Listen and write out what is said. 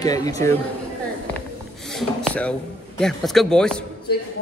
At YouTube. So, yeah, let's go, boys.